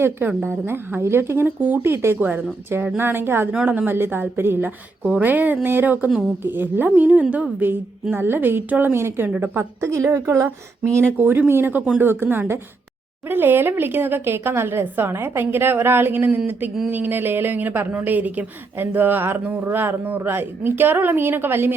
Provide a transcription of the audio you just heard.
ഒക്കെ ഉണ്ടായിരുന്നേ. അയിലൊക്കെ ഇങ്ങനെ കൂട്ടിയിട്ടേക്കുമായിരുന്നു. ചേട്ടനാണെങ്കിൽ അതിനോടൊന്നും വലിയ താല്പര്യമില്ല. കുറേ നേരമൊക്കെ നോക്കി. എല്ലാ മീനും എന്തോ നല്ല വെയിറ്റുള്ള മീനൊക്കെ ഉണ്ട് കേട്ടോ. 10 കിലോയൊക്കെ ഉള്ള മീനൊക്കെ ഒരു മീനൊക്കെ കൊണ്ട് വെക്കുന്നുണ്ട്. ഇവിടെ ലേലം വിളിക്കുന്നതൊക്കെ കേൾക്കാൻ നല്ല രസമാണ്. ഭയങ്കര ഒരാളിങ്ങനെ നിന്നിട്ട് ഇങ്ങനെ ഇങ്ങനെ ലേലം ഇങ്ങനെ പറഞ്ഞുകൊണ്ടേയിരിക്കും. എന്തോ 600 രൂപ 600 രൂപ. മിക്കവാറുള്ള മീനൊക്കെ വലിയ മീൻ.